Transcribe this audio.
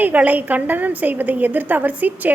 கண்டனம் செய்வதை எதிர்த்து அவர்.